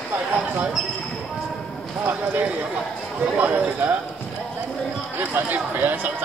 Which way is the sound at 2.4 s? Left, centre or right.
Right.